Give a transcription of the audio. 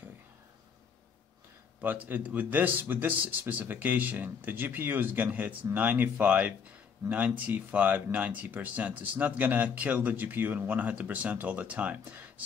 But with this specification, the GPU is gonna hit 95, 95, 90%. It's not gonna kill the GPU in 100% all the time.